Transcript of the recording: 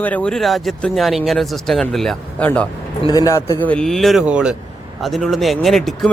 വരെ ഒരു രാജ്യത്തും ഞാൻ ഇങ്ങനെ ഒരു സിസ്റ്റം കണ്ടില്ല. കണ്ടോ, ഇതിന്റെ അകത്തേക്ക് വലിയൊരു ഹോള്, അതിനുള്ളിൽ നിന്ന് എങ്ങനെ എടുക്കും.